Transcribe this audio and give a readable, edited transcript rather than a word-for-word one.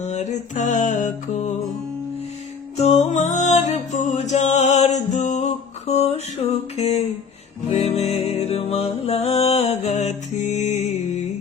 থাকো, তোমার পূজার দুঃখ সুখে প্রেমের মালা গাথি।